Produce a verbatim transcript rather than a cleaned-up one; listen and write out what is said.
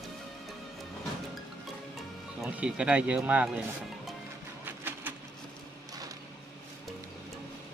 สองขีดก็ได้เยอะมากเลยนะครับ